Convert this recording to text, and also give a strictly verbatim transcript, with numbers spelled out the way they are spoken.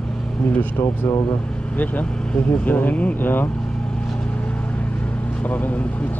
Miele Staubsauger. Welcher? Der hier vorne. Hier hinten? Ja. Aber wenn du nicht.